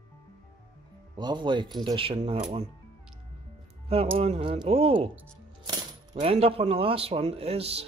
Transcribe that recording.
Lovely condition, that one. That one, and oh, we end up on the last one is